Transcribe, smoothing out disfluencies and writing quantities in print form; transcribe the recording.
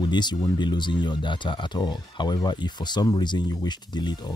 With this, you won't be losing your data at all. However, if for some reason you wish to delete all